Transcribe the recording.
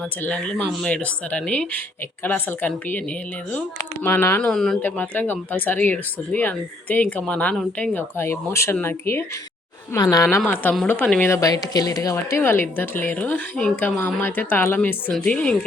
చెల్లెళ్ళు మా అమ్మ ఏడుస్తారని ఎక్కడ అసలు కనిపించనీయలేదు. మా నాన్న ఉంటే మాత్రం కంపల్సరీ ఏడుస్తుంది అంతే. ఇంకా మా నాన్న ఉంటే ఇంకా ఒక ఎమోషన్ నాకు. మా నాన్న మా తమ్ముడు పని మీద బయటికి వెళ్ళారు కాబట్టి వాళ్ళిద్దరు లేరు. ఇంకా మా అమ్మ అయితే తాళం వేస్తుంది.